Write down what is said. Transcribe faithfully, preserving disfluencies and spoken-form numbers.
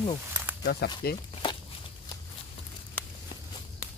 Luôn cho sạch chén.